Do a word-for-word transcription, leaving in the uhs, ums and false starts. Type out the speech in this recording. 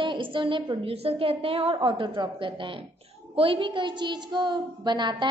हैं, इससे उन्हें प्रोड्यूसर कहते हैं और ऑटोट्रॉप कहते हैं। कोई भी कोई चीज़ को बनाता है।